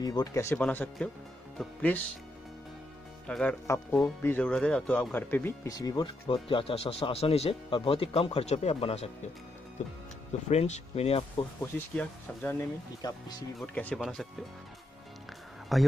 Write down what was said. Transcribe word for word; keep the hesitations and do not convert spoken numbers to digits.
Board कैसे बना सकते हो। तो प्लीज़ अगर आपको भी ज़रूरत है तो आप घर पे भी P C B board बहुत ही आसानी से और बहुत ही कम खर्चों पे आप बना सकते हो। तो तो फ्रेंड्स, मैंने आपको कोशिश किया समझाने में कि आप P C B board कैसे बना सकते हो। आई।